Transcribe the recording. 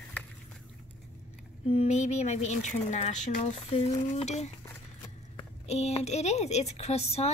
Maybe it might be international food. And it is. It's croissant.